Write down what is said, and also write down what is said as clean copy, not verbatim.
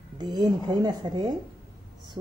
దేనికైనా సరే.